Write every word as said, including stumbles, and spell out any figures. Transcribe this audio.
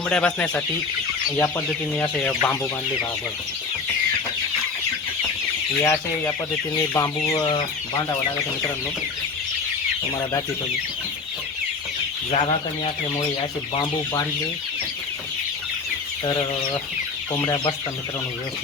कोंबड्या बसण्यासाठी या पद्धतीने असे बांबू बांधले बाबा. हे असे या पद्धतीने बांबू अं, बांधावं लागत मित्रांनो. तुम्हाला दाखवतो मी. जागा कमी असल्यामुळे असे बांबू बांधले तर अं, कोंबड्या बसतात मित्रांनो व्यवस्थित.